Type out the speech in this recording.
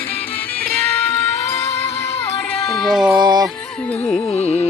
รอ